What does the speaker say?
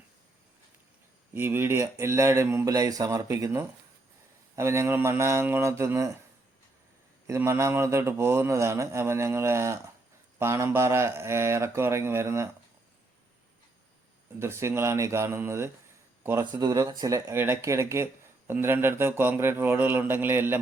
ഈ വീഡിയോ എല്ലാവരുടെയും മുമ്പിലായി സമർപ്പിക്കുന്നു. അപ്പോൾ ഞങ്ങൾ മണ്ണാങ്കുണത്തുനിന്ന് ഇത് മണ്ണാങ്കുണത്തോട്ട് പോകുന്നതാണ്. അപ്പോൾ ഞങ്ങൾ പാണമ്പാറ ഇറക്കം ഇറങ്ങി വരുന്ന ദൃശ്യങ്ങളാണ് ഈ കാണുന്നത്. കുറച്ച് ദൂരം ചില ഇടയ്ക്കിടയ്ക്ക് ഒന്ന് രണ്ടിടത്ത് കോൺക്രീറ്റ് റോഡുകളുണ്ടെങ്കിലും എല്ലാം.